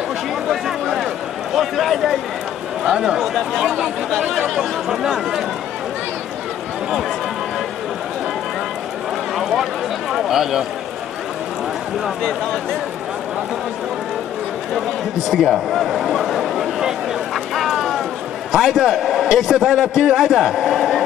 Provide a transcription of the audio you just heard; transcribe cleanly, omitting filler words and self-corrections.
Alo. Alo. Ustiga. Hayda, ikkita taylab keling, hayda.